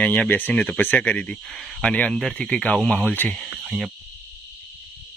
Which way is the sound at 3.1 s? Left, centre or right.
Left.